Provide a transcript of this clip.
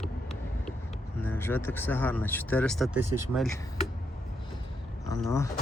Невже так все гарно? 400 тисяч миль. Ано.